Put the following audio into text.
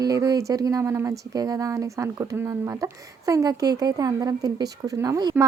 లేదు, ఏది జరిగినా మన మంచికే కదా అనేసి అనుకుంటున్నాను అనమాట. సో ఇంకా కేక్ అయితే అందరం తినిపించుకుంటున్నాము. మా.